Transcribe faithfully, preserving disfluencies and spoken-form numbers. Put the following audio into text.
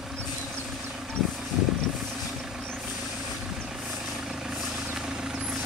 (no speech)